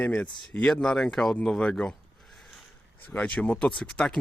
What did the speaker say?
Niemiec, jedna ręka od nowego. Słuchajcie, motocykl w takim